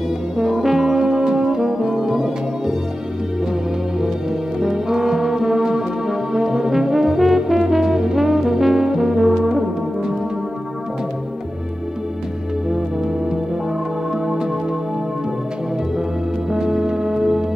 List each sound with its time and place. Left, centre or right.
0.4 s brass instrument: centre
4.0 s brass instrument: centre
9.5 s music: centre
12.6 s music: centre
16.4 s music: centre